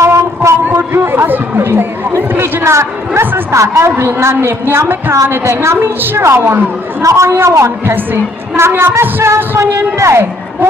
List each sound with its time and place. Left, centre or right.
0.0 s a sound: right
0.7 s chatter: right
1.7 s a woman's voice: right
5.3 s a woman's voice: right
7.0 s a woman's voice: right
7.2 s a woman's voice: right
7.9 s speech: right
8.6 s a woman's voice: right